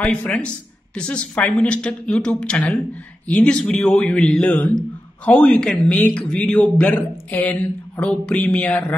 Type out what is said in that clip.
Hi friends, this is 5 Minutes Tech YouTube channel. In this video, you will learn how you can make video blur in Adobe Premiere.